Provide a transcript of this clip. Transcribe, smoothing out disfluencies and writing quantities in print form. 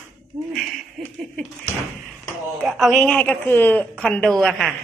ก็เอาง่ายๆก็คือคอนโดอะค่ะ